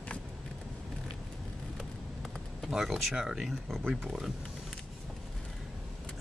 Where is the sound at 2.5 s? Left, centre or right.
Centre.